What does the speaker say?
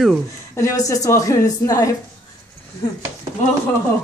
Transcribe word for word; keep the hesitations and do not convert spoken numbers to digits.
And he was just walking with his knife. Whoa.